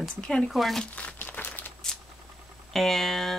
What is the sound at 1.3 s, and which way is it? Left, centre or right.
Crumpling, left.